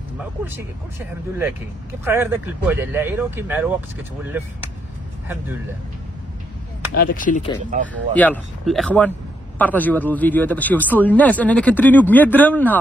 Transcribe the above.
كلشي الحمد لله كاين، كيبقى غير داك البعد على العائلة، ولكن مع الوقت كتولف الحمد لله. هذاك الشيء اللي كاين. يلا الاخوان بارطاجيو هذا الفيديو هذا باش يوصل للناس اننا كنترينيو ب 100 درهم للنهار.